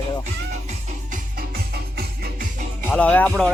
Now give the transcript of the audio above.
હાલો, હવે આપણો.